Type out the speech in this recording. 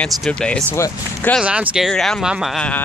Answer to this, cause I'm scared out of my mind.